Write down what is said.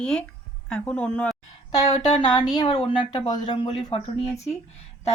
নিয়ে এখন অন্য, তাই ওটা না নিয়ে আবার অন্য একটা বজরংবলীর ফটো নিয়েছি।